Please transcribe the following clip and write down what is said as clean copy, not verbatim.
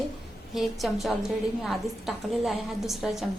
हे एक चमचा ऑलरेडी मी आधीच टाकलेला आहे, हा दुसरा चमचा.